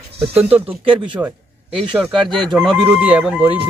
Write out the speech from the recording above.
অত্যন্ত দুঃখের বিষয়, এই সরকার যে জনবিরোধী এবং গরিব।